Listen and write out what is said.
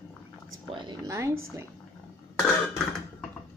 It's boiling nicely.